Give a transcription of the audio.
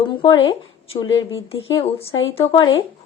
করে, চুলের বৃদ্ধিকে উৎসাহিত করে।